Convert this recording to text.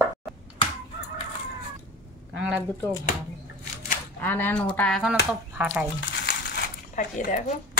কাঁকড়া দুটো ভালো। আর ওটা এখনো তো ফাটাই। ফাটিয়ে দেখো।